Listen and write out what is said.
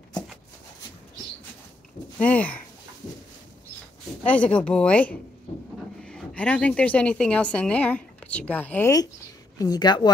There. There's a good boy. I don't think there's anything else in there. But you got hay and you got water.